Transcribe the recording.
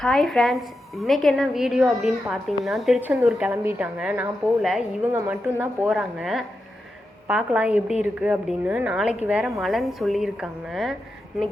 Hi friends, இன்றைக்கி என்ன video அப்படின்னு பார்த்தீங்கன்னா, திருச்செந்தூர் கிளம்பிட்டாங்க. நான் போகல, இவங்க மட்டும்தான் போகிறாங்க. பார்க்கலாம் எப்படி இருக்குது அப்படின்னு. நாளைக்கு வேறு மழைன்னு சொல்லியிருக்காங்க. இன்னைக்கு.